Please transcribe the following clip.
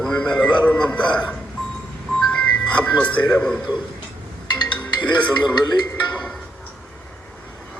ಭೂಮಿ ಮೇಲೆ ಅದಾರ ಅನ್ನೋಂಥ ಆತ್ಮಸ್ಥೈರ್ಯ ಬಂತು. ಇದೇ ಸಂದರ್ಭದಲ್ಲಿ.